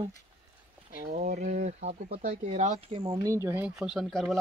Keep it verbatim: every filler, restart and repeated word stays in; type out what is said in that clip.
और आपको पता है कि इराक़ के मोमिनीन जो हैं खुसूसन करबला।